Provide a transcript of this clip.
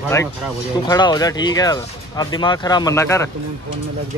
भाई खराब हो जाएगी। तू खड़ा हो जा, ठीक है, अब दिमाग खराब मत ना कर। तुम फोन में लग।